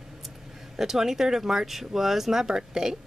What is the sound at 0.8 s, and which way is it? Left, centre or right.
Speech, centre.